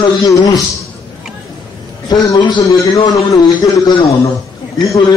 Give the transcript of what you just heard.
Gi Urusi. Pesa ma Urusi omiyogi nono monego gikel ka nono. Gigolo.